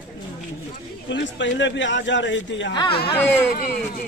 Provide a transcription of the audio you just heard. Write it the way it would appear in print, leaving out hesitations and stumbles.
Police पहले भी आ जा रही थी यहाँ पे। जी।